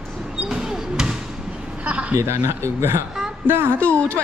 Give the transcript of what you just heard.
Dia tak nak juga. Dah tu, cepat.